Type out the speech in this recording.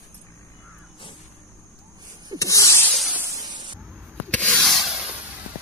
(no speech)